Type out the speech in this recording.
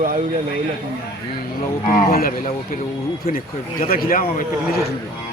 OLA ও পেট উঠে যাবে, ও পেট উঠে নি যেটা খিলে আমার পেট নিচে ঝুলবে।